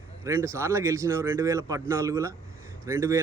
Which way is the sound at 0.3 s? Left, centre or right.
Centre.